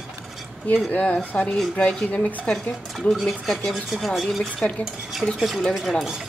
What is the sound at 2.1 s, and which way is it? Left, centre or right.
Speech, left.